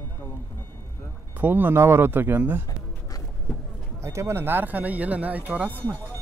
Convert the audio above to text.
Polni наворот ekanda. Aka, buni narxini, yilini aytib yuborasizmi?